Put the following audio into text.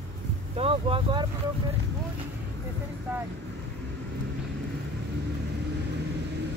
Então eu vou agora pro meu primeiro chute, terceiro estágio.